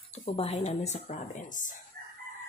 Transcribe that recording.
Ito po bahay namin sa province.